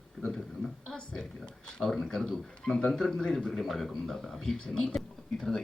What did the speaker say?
ತಂತ್ರಜ್ಞರನ್ನ ಕರಿತೀರ? ಅವ್ರನ್ನ ಕರೆದು ನಮ್ಮ ತಂತ್ರಜ್ಞರೇ ಇದು ಬಿಡುಗಡೆ ಮಾಡಬೇಕು ಮುಂದೆ ಭೀಮ್ಸೇನ ಈ ಥರದ.